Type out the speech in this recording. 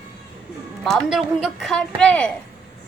마음대로 공격하래.